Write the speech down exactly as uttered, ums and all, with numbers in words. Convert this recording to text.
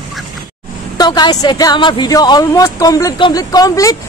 তো গাইছ, এতিয়া আমাৰ video almost complete, complete, complete.